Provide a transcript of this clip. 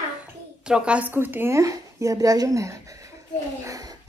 Trocar as cortinas e abrir a janela.